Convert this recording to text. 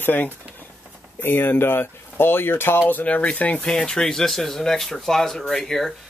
And all your towels and everything, pantries. This is an extra closet right here.